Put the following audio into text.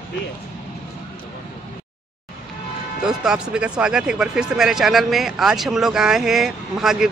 दोस्तों आप सभी का स्वागत है एक बार फिर से मेरे चैनल में। आज हम लोग आए हैं महागिर।